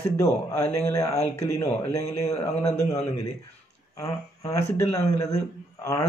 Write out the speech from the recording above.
ആസിഡോ അല്ലെങ്കിൽ ആൽക്കലിനോ അല്ലെങ്കിൽ അങ്ങനെ എന്തെങ്കിലും ആണെങ്കിൽ, ആ ആസിഡെല്ലാം അത്.